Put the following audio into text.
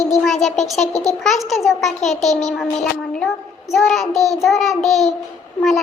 दीदी माझ्यापेक्षा किती फास्ट झोका खेळते. मी मम्मीला म्हणलो, जोरात दे, जोरात दे मला.